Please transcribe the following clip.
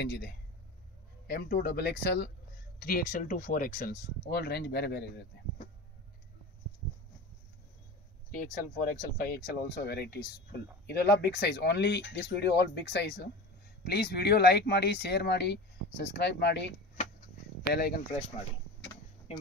Range ಇದೆ. M to XXL, 3XL to 4XLs, all range ಬೇರೆ ಬೇರೆ ಇರುತ್ತೆ. 3XL, 4XL, 5XL also varieties full. ಇದೆಲ್ಲ big size only. This video all big size. Please video like ಮಾಡಿ, share ಮಾಡಿ, subscribe ಮಾಡಿ, bell icon press ಮಾಡಿ.